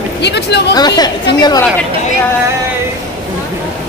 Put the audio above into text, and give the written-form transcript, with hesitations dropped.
ये कुछ लोगों की सिंगल वाला।